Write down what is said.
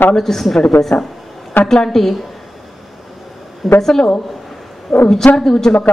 ఆలోచిస్తున్నటువంటి దశ. అట్లాంటి దశలో విద్యార్థి ఉద్యమ.